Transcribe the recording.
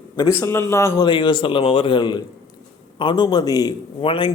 நபி ஸல்லல்லாஹு அலைஹி வஸல்லம் அவர்கள் அனுமதி.